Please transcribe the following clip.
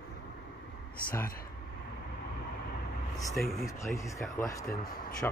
Sad state these places get left in. Shop.